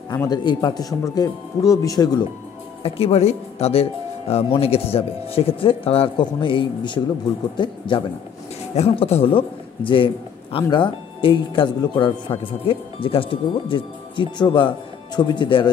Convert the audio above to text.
আমাদের এই পাঠ্য সম্পর্কে পুরো বিষয়গুলো একেবারেই তাদের মনে গেঁথে যাবে। সেক্ষেত্রে তারা আর কখনো এই বিষয়গুলো ভুল করতে যাবে না। এখন কথা হলো যে আমরা এই কাজগুলো করার ফাঁকে ফাঁকে যে কাজটি করব, যে চিত্র বা ছবি যে দেওয়া।